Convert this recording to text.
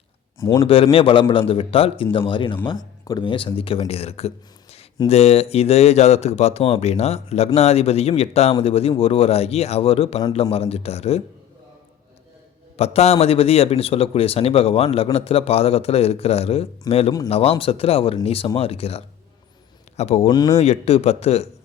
3 பேருமே பலம் இழந்து விட்டால் இந்த மாதிரி நம்ம கொடுமையை சந்திக்க வேண்டியது இருக்குது. இதே ஜாதகத்துக்கு பார்த்தோம் அப்படின்னா லக்னாதிபதியும் 8ஆம் அதிபதியும் ஒருவராகி அவர் 12ல் மறைஞ்சிட்டார். 10ஆம் அதிபதி அப்படின்னு சொல்லக்கூடிய சனி பகவான் லக்னத்தில் பாதகத்தில் இருக்கிறாரு. மேலும் நவாம்சத்தில் அவர் நீசமாக இருக்கிறார். அப்போ 1, 8, 10.